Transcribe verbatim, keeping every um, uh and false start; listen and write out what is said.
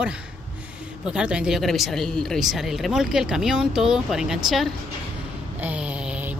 Pues claro, también he tenido que revisar el, revisar el remolque, el camión, todo para enganchar. Eh,